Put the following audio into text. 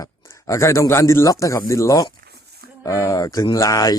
ใครต้องการดินล็อกนะครับ ดินล็อก ครึ่งลาย